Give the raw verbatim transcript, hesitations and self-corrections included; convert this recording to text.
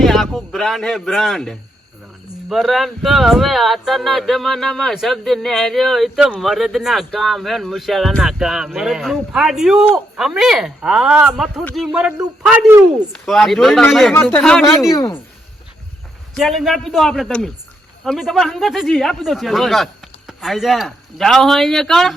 આખું બ્રાન્ડ હે, બ્રાન્ડ. બરાન તો હવે અત્યારના જમાનામાં શબ્દ નેહર્યો એ તો મરદના કામ હે ને મુશાળાના કામ હે. મરદનું ફાડ્યું. અમે હા, મથુરજી મરદનું ફાડ્યું. તો આ જોઈ લઈએ. ફાડ્યું. ચેલેન્જ આપી દો આપણે તમે. અમે તમારા હંગાથ જી આપી દો ચેલેન્જ. આઈ જા. જાઓ હો અહીંયા કણ.